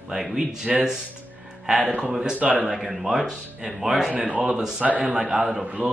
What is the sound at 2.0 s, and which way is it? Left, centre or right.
Speech, centre.